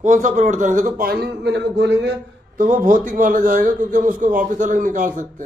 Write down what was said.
कौन सा परिवर्तन है? देखो पानी में नमक घोलेंगे तो वो भौतिक माना जाएगा क्योंकि हम उसको वापस अलग निकाल सकते हैं।